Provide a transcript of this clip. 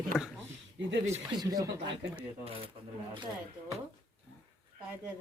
इथे दिसते. काय ते.